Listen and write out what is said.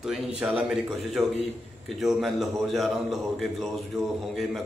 तो इंशाल्लाह मेरी कोशिश होगी कि जो मैं लाहौर जा रहा हूँ, लाहौर के व्लॉग्स जो होंगे मैं।